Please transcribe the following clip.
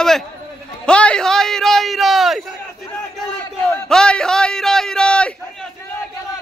হই হই রই রই, হই হই রই রই।